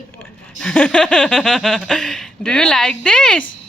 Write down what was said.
Do you like this?